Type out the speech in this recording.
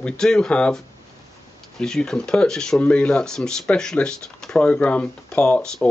We do have is you can purchase from Miele some specialist program parts or